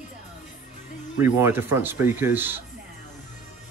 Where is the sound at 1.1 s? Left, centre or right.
Centre.